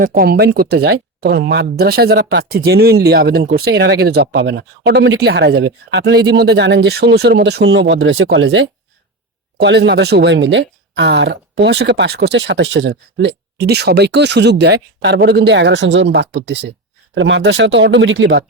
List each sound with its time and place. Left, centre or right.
0.0 s speech: right